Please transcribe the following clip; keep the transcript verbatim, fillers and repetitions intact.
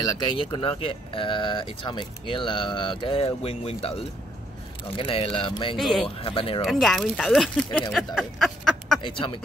Là cây nhất của nó cái uh, atomic, nghĩa là cái nguyên nguyên tử. Còn cái này là mango habanero. Cánh gà nguyên tử. Cánh gà nguyên tử. Atomic.